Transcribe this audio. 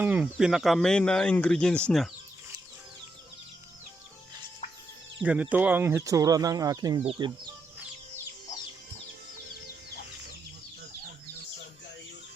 Ang pinaka main na ingredients niya. Ganito ang hitsura ng aking bukid.